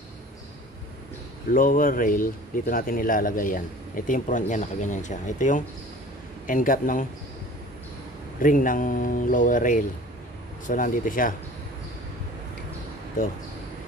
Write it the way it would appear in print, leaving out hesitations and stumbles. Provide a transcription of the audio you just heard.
Lower rail, dito natin nilalagay yan. Ito yung front niya, nakaganyan siya. Ito yung end gap ng ring ng lower rail. So nandito siya. Ito.